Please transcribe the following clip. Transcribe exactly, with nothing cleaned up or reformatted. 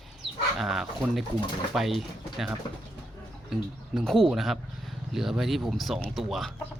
อ่าคนในกลุ่มผมไปนะครับ หนึ่งหนึ่งคู่นะครับ เหลือไปที่ผมสองตัว